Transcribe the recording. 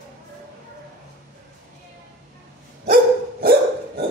(no speech)